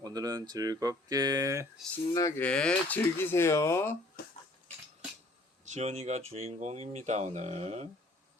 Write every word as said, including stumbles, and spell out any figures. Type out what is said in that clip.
오늘은 즐겁게 신나게 즐기세요. 지원이가 주인공입니다, 오늘.